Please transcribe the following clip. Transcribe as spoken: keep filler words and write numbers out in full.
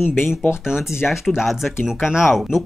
bem importantes já estudados aqui no canal. No